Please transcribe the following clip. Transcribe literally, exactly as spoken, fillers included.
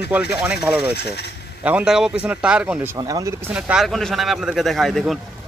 Quality অনেক ভালো রয়েছে। এখন দেখাবো পিছনের টায়ার কন্ডিশন। এখন যদি পিছনের টায়ার কন্ডিশন আমি আপনাদেরকে দেখাই, দেখুন।